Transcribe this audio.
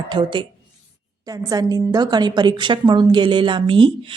आठवते. त्यांचा निंदक आणि परीक्षक म्हणून गेलेला मी.